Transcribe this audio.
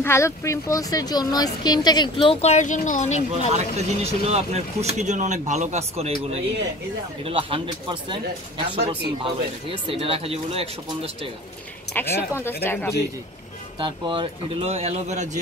ভালো পিম্পলসের জন্য, স্কিনটাকে গ্লো করার জন্য অনেক ভালো। আরেকটা জিনিস হলো আপনার খুশকির জন্য অনেক ভালো কাজ করে এগুলো। এটা হলো 100% 100% ভালো এটা, ঠিক আছে? এটা রাখা যাবে হলো 150 টাকা। 150 টাকা। জি জি। তারপর এটা হলো অ্যালোভেরা।